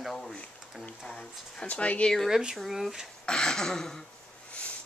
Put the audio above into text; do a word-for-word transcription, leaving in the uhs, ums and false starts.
Over, you fucking retards. That's why you get your ribs removed.